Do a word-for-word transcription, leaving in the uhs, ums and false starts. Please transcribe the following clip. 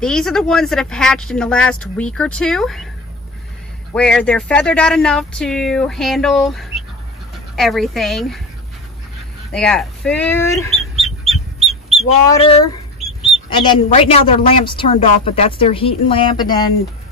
These are the ones that have hatched in the last week or two, where they're feathered out enough to handle everything. They got food, water, and then right now their lamp's turned off, but that's their heating lamp. And then